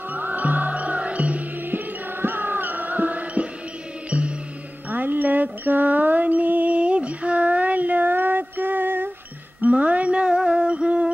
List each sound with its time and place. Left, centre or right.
0.1 s music: right
2.2 s music: right
4.8 s music: right
9.6 s music: right